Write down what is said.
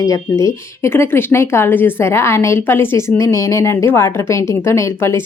అని చెప్తుంది. ఇక్కడ కృష్ణయ్య కాళ్ళు చూసారా? ఆ నెయిల్ పాలిష్ చేసింది నేనేనండి. Water పెయింటింగ్తో nail polish.